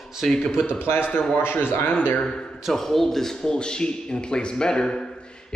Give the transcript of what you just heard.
So you could put the plaster washers on there to hold this whole sheet in place better.